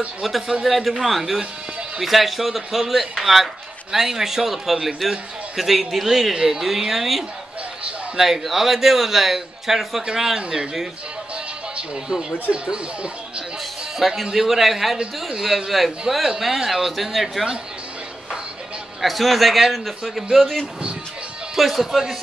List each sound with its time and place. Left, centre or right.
0.2 s a man's voice: centre
6.3 s a man's voice: centre
6.6 s a man's voice: centre
12.6 s speech: right
13.9 s a man's voice: centre
18.9 s a man's voice: centre